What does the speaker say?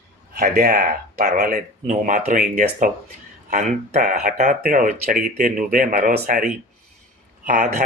అదే పర్వాలేదు, నువ్వు మాత్రం ఏం చేస్తావు? అంత హఠాత్తుగా వచ్చి అడిగితే నువ్వే మరోసారి ఆధార్.